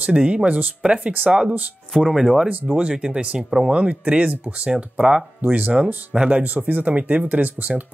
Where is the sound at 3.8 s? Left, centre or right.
Right.